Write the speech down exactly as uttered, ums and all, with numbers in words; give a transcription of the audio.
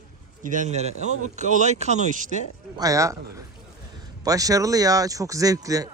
Gidenlere. Ama bu olay kano işte. Bayağı başarılı ya. Çok zevkli.